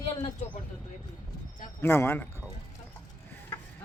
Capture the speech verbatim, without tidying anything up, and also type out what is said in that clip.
તેલ નથી ચોપડતો તું એટલે. ના, માને ખાવું.